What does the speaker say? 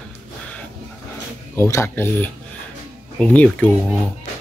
Cổ thạch thì cũng nhiều chùa.